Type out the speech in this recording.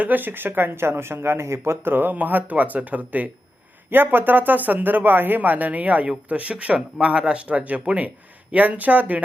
वर्ग शिक्षकांच्या अनुषंगाने हे पत्र महत्त्वाचं ठरते. या पत्राचा संदर्भ आहे माननीय आयुक्त शिक्षण, महाराष्ट्र राज्य, पुणे यांच्या.